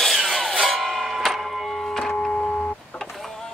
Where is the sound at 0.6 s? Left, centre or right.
Centre.